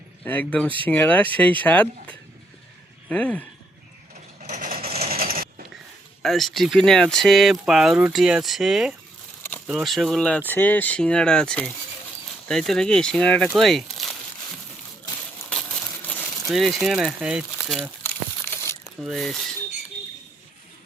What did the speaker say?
একদম সিঙ্গাড়া সেই স্বাদ। হ্যাঁ, আজ টিফিনে আছে পাউরুটি আছে, রসগোল্লা আছে, সিঙ্গাড়া আছে, তাই তো নাকি? সিঙ্গাড়াটা কই? কই রে সিঙ্গাড়া? এই তো, বেশ।